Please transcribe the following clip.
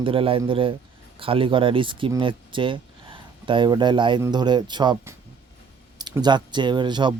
ধরে লাইন ধরে খালি করার স্কিম নিচ্ছে। তাই ওটায় লাইন ধরে সব যাচ্ছে। এবারে সব।